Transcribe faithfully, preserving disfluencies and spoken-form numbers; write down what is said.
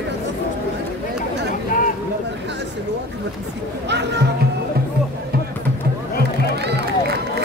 ما لحقش الوجبة دي.